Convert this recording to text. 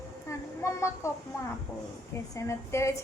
અને મમ્મા કપમાં આપો કે છે. અને અત્યારે.